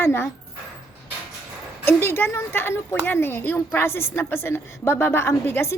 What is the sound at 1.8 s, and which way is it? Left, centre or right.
A woman's voice, left.